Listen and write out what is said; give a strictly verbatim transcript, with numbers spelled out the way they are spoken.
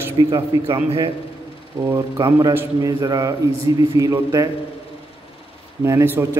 Rush भी काफ़ी कम है और कम रश में ज़रा इजी भी फील होता है। मैंने सोचा।